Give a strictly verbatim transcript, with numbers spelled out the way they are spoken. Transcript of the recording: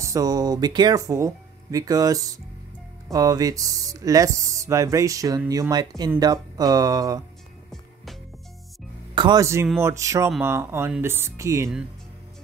So be careful, because of its less vibration, you might end up uh, causing more trauma on the skin.